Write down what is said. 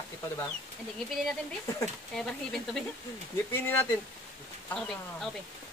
Ito, diba? Hindi, ngipinin natin, be. Kaya parang ngipin to, be. Ngipinin natin. Ako, be. Ako, be.